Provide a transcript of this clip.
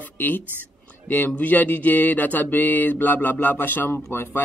8. Then VisualDJ database, blah blah blah, version 0.5.